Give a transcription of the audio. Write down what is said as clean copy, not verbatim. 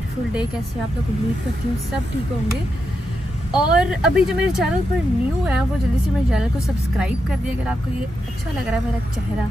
Full day. कैसे आप लोग? उम्मीद करती हूँ सब ठीक होंगे। और अभी जो मेरे चैनल पर न्यू है वो जल्दी से मेरे चैनल को सब्सक्राइब कर दिया अगर आपको ये अच्छा लग रहा है मेरा चेहरा।